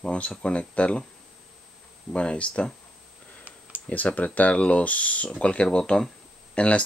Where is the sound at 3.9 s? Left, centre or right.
Left.